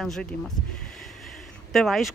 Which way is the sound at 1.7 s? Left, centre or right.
Centre.